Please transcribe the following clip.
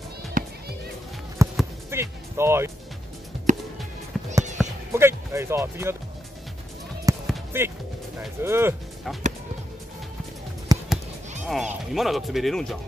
次。そう。もう一回。はい、そう、次の。次。ナイス。ああ、今のは詰めれるんじゃん。